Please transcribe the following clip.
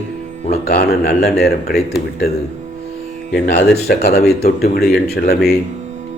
உனக்கான நல்ல நேரம் கிடைத்து விட்டது. என் அதிர்ஷ்ட கதவை தொட்டுவிடு என் செல்லமே.